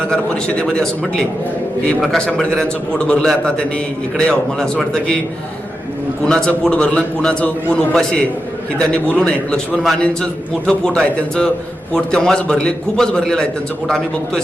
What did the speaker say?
पत्रकार परिषदेमध्ये असं म्हटले की प्रकाश आंबेडकर यांचं पोट भरलं, आता त्यांनी इकडे यावं. मला असं वाटतं की कुणाचं पोट भरलं आणि कुणाचं कोण उपाशी आहे हे त्यांनी बोलू नये. लक्ष्मण मानेंचं मोठं पोट आहे, त्यांचं पोट तेव्हाच भरले, खूपच भरलेलं आहे त्यांचं पोट, आम्ही बघतोय.